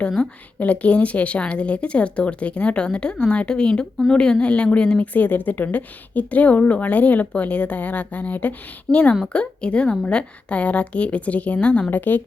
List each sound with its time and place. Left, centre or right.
0.2 s a woman's voice: left